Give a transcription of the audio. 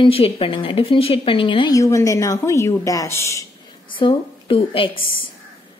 Differentiate பண்ணுங்க. Differentiate பண்ணீங்கன்னா u வந்து என்ன ஆகும்? U dash. So 2x.